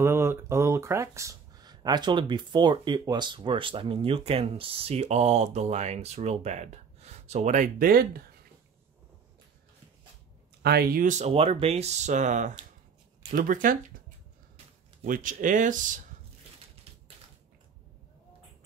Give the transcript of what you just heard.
A little cracks. Actually, before it was worse. I mean, you can see all the lines real bad. So what I did, I used a water-based lubricant, which is